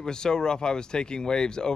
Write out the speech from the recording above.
It was so rough I was taking waves over.